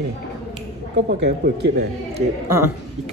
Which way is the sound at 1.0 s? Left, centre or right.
Right.